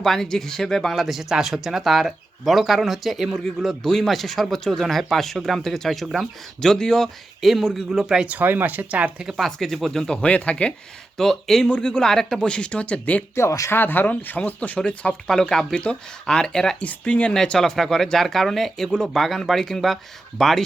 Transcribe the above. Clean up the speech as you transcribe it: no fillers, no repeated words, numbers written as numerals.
বাণিজ্যিক হিসেবে বাংলাদেশে চাষ হচ্ছে না। তার বড় কারণ হচ্ছে এই মুরগিগুলো 2 মাসে সর্বোচ্চ ওজন হয় 500 গ্রাম থেকে 600 গ্রাম। যদিও এই মুরগিগুলো প্রায় 6 মাসে 4 থেকে 5 কেজি পর্যন্ত হয়ে থাকে। তো এই মুরগিগুলো আরেকটা বৈশিষ্ট্য হচ্ছে দেখতে অসাধারণ, সমস্ত শরীর সফট পালকে আবৃত, আর এরা স্প্রিংয়ের ন্যায় চলাফেরা করে, যার কারণে এগুলো বাগান বাড়ি কিংবা বাড়ি।